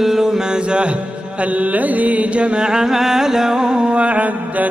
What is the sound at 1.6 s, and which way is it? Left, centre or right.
Music, right.